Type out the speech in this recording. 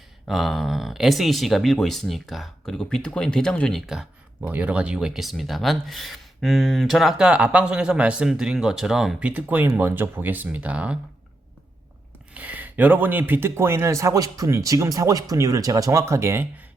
SEC가 밀고 있으니까, 그리고 비트코인 대장주니까 뭐 여러 가지 이유가 있겠습니다만, 저는 아까 앞방송에서 말씀드린 것처럼 비트코인 먼저 보겠습니다. 여러분이 비트코인을 지금 사고 싶은 이유를 제가 정확하게